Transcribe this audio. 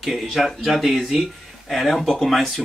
Que já Daisy, ela é um pouco mais.